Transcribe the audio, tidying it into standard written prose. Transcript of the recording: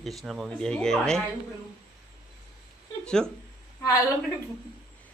Krishna mummy બેસી ગયા નહીં? શું? હાલો.